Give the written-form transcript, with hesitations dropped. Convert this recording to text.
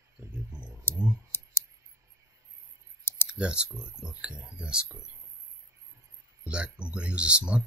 I give more room. That's good. Okay, that's good. Like, I'm going to use a smart.